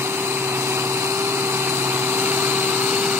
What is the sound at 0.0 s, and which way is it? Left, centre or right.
Light engine, right.